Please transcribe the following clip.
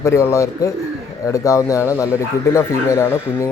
താല്പര്യമുള്ളവർക്ക് എടുക്കാവുന്നതാണ്. നല്ലൊരു കിടിലം ഫീമെയിലാണ്. കുഞ്ഞുങ്ങൾ.